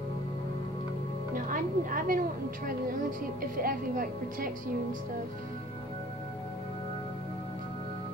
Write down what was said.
Now, I've been wanting to try this. I'm gonna see if it actually like protects you and stuff.